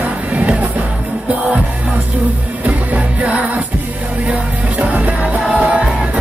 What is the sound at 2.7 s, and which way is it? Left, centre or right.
Music, right.